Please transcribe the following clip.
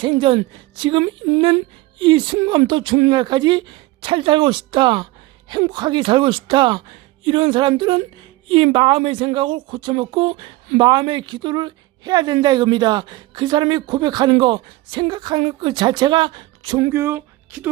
생전 지금 있는 이 순간부터 죽는 날까지 잘 살고 싶다, 행복하게 살고 싶다, 이런 사람들은 이 마음의 생각을 고쳐먹고 마음의 기도를 해야 된다 이겁니다. 그 사람이 고백하는 거, 생각하는 것 자체가 종교 기도.